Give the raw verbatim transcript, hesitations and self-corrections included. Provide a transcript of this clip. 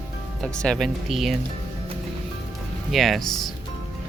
Tag seventeen. Yes.